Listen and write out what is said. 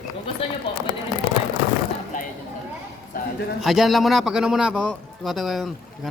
Kung gusto niyo po, pwede rin po kayo pumunta sa playa dyan sa Ah, dyan lang muna, pag ano muna po. Tuwa tayo.